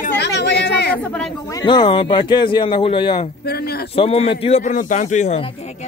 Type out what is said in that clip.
No, ¿para qué si anda Julio allá? Somos metidos, pero no tanto, hija.